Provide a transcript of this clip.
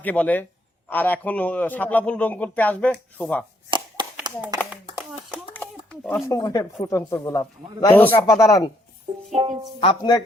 বলে। আর এখন শাপলা ফুল রং করতে আসবে শোভা। অসময়ের ফুটন্ত গোলাপ। যাই হোক আপা দাঁড়ান, আপনি।